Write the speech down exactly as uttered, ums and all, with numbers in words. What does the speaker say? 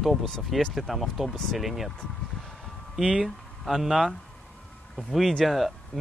Автобусов, есть ли там автобус или нет. И она, выйдя.